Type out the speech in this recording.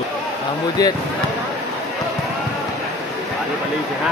បាទមួយទៀត បាទនេះបាលីសីហា។